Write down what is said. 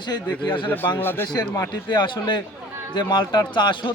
দেখি আসলে বাংলাদেশের মাটিতে আসলে যে মালটার চাষ।